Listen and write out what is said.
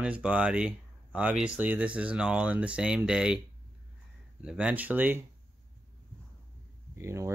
His body. Obviously, this isn't all in the same day. And eventually, you're going to work.